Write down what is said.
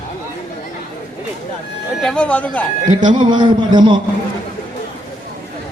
Demo பாருங்கப்பா, demo.